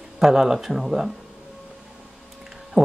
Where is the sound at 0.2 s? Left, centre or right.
Centre.